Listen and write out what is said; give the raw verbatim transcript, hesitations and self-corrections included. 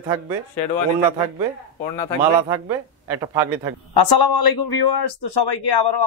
থাকবে, শেরওয়ানি ওড়না থাকবে, ওড়না থাকবে, মালা থাকবে, একটা ফাগড়ি থাকবে। আসসালামু আলাইকুম ভিউয়ার্স, তো সবাইকে আবারও।